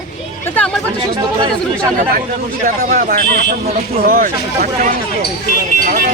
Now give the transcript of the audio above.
তাতে আমার বাচ্চা সুস্থ করে। ব্যথা বা হয়, বাচ্চা মানুষ তো।